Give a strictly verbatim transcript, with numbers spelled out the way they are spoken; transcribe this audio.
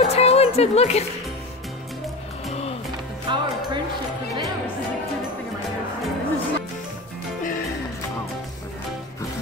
Talented, look at The power of friendship prevails. This is the cutest thing I've ever seen. Oh.